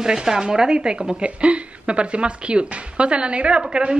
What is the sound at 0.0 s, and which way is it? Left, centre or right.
Speech, centre.